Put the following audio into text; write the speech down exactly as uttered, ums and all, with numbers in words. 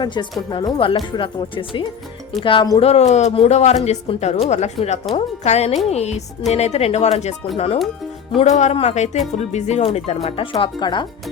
చేసుకుంటున్నాను వరలక్ష్మి వ్రతం వచ్చేసి. ఇంకా మూడో రో- మూడో వారం చేసుకుంటారు వరలక్ష్మి వ్రతం, కానీ ఈ- నేనైతే రెండో వారం చేసుకుంటున్నాను. మూడో వారం మాకైతే ఫుల్ బిజీగా ఉండిద్ది అనమాట షాప్ కాడ.